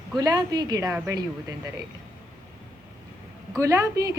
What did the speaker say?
ಗುಲಾಬಿ ಗಿಡ ಬೆಳೆಯುವುದೆಂದರೆ ಗುಲಾಬಿ.